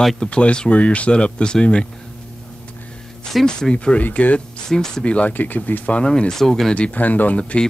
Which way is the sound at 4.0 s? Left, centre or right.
Left.